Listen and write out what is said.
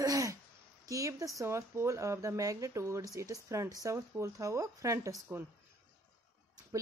Keep the south pole of the magnet towards its front. South pole تھاووکھ فرنٹس کُن۔